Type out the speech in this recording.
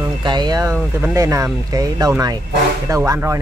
Cái vấn đề là cái đầu này, cái đầu Android.